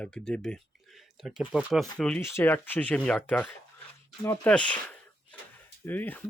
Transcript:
Jak gdyby. Takie po prostu liście jak przy ziemniakach. No też.